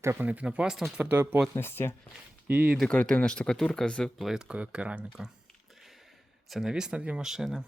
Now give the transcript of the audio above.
Кепаний пінопластом твердої плотності і декоративна штукатурка з плиткою керамікою. Це навіс на дві машини.